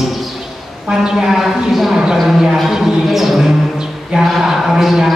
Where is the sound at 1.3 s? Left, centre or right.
Centre.